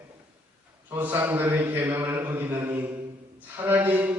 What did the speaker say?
조상들의 계명을 어기느니 차라리.